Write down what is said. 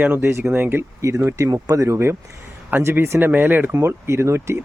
ഉദ്ദേശിക്കുന്നതെങ്കിൽ 230 രൂപയും 5 പീസിന്റെ മേലെ എടുക്കുമ്പോൾ 200.